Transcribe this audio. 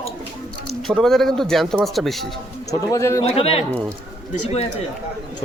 ছোট বাজারে কিন্তু জ্যান্ত মাছটা বেশি। ছোট বাজারের মতো। বেশি করে আছে।